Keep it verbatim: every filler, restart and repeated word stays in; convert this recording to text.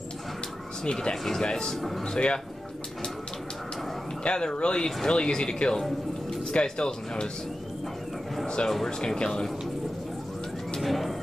Sneak attack these guys. So yeah. Yeah, they're really, really easy to kill. This guy still doesn't notice. So we're just gonna kill him.